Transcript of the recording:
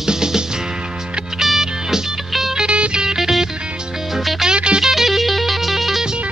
(no speech)